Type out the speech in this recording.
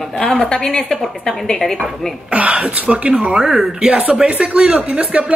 Ah, está bien este porque está bien delgadito lo mío. Ah, it's fucking hard. Yeah, so basically lo tienes que